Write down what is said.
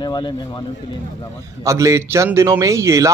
वाले मेहमानों के लिए इंतजाम। अगले चंद दिनों में ये।